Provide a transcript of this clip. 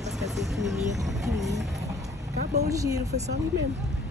As casinhas pequenininha, pequenininha. Acabou o giro, foi só ali mesmo.